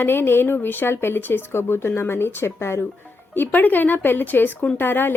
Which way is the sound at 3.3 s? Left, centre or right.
Left.